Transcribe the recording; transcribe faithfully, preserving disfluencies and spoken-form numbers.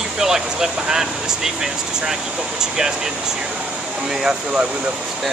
You feel like is left behind for this defense to try and keep up what you guys did this year? I mean, I feel like we left a stamp.